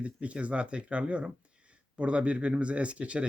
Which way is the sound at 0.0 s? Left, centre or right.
Right.